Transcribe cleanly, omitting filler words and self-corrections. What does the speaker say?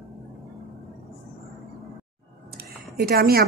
এটা আমি।